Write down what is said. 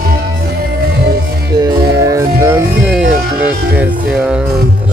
Entonces yo creo que sí van a entrar.